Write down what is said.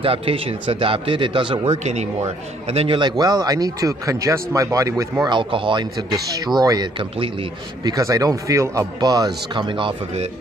Adaptation, it's adapted, it doesn't work anymore. And then you're like, well, I need to congest my body with more alcohol. I need to destroy it completely because I don't feel a buzz coming off of it.